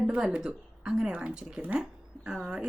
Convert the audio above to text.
രണ്ട് വലുതും അങ്ങനെയാണ് വാങ്ങിച്ചിരിക്കുന്നത്.